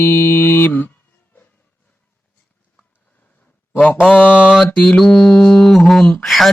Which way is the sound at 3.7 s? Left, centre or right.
Left.